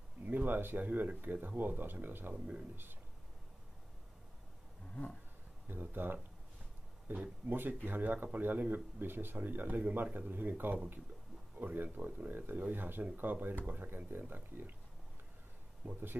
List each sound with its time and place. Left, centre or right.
0.2 s speech: right
2.3 s speech: right
2.7 s speech: right
5.7 s speech: right
15.8 s speech: right